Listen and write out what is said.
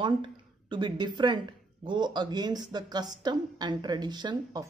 Want to be different, go against the custom and tradition of